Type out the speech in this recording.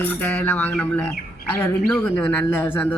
எல்லாம் வாங்கினோம்ல, அதில் ரெண்டும் கொஞ்சம் நல்ல சந்தோஷம்.